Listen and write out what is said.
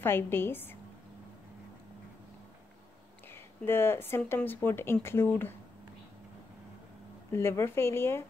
5 days. The symptoms would include liver failure.